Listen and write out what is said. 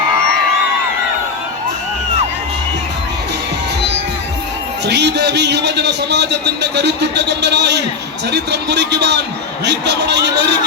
ശ്രീദേവി യുവജന സമാജത്തിന്റെ കരുത്തുറ്റ കൊമ്പനായി ചരിത്രം കുറിക്കുവാൻ ഇത്തവണയും ഒരുങ്ങി.